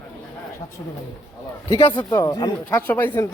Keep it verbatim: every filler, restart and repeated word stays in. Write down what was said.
সাতশো টাকা। ঠিক আছে তো, সাতশো পাইছেন।